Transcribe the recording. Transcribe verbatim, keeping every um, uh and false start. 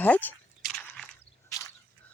Геть.